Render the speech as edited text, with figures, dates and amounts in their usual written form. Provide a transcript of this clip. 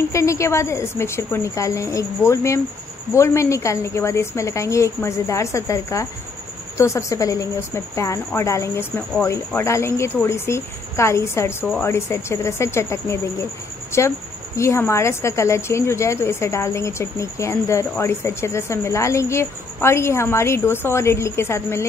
करने के बाद इस मिक्सचर को निकाल लें एक बोल में। बोल में निकालने के बाद इसमें लगाएंगे एक मज़ेदार सा तड़का। तो सबसे पहले लेंगे उसमें पैन और डालेंगे इसमें ऑयल और डालेंगे थोड़ी सी काली सरसों और इसे अच्छे तरह से चटकने देंगे। जब ये हमारा इसका कलर चेंज हो जाए तो इसे डाल देंगे चटनी के अंदर और इसे अच्छे तरह से मिला लेंगे। और ये हमारी डोसा और इडली के साथ मिलने।